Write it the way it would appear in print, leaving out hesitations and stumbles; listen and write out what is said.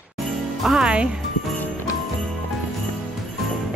Hi.